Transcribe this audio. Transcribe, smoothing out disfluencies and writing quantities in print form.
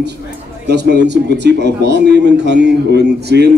Dass man uns im Prinzip auch wahrnehmen kann und sehen.